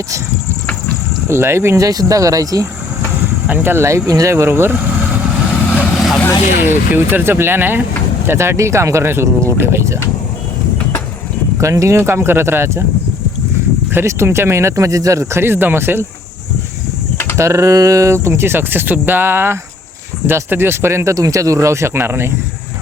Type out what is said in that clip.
Life एन्जॉयसुद्धा करायची आणि त्या लाईफ एन्जॉयबरोबर आपलं जे फ्युचरचं प्लॅन आहे त्याच्यासाठी काम करणे सुरू ठेवायचं. कंटिन्यू काम करत राहायचं. खरीच तुमच्या मेहनतमध्ये जर खरीच दम असेल तर तुमची सक्सेससुद्धा जास्त दिवसपर्यंत तुमच्या दूर राहू शकणार नाही.